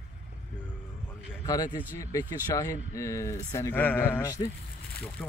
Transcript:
Yo, Karateci Bekir Şahin seni göndermişti. Yoktu.